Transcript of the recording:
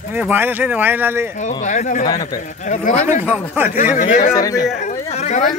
ᱵᱟᱦᱟᱭᱱᱟ ᱥᱮ ᱵᱟᱦᱟᱭᱱᱟᱞᱮ᱾ ᱵᱟᱦᱟᱭᱱᱟ ᱯᱮ᱾ ᱥᱮᱨᱮᱧ ᱢᱮ᱾